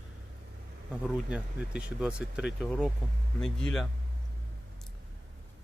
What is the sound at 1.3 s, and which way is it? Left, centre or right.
Speech, centre.